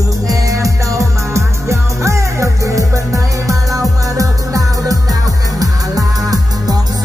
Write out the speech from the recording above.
Em đâu mà dòng về bên đây mà lòng đớn đau cái mà là.